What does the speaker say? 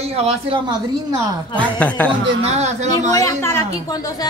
Hija, va a ser la madrina. Está condenada a ser la madrina. Y voy a estar aquí cuando sea.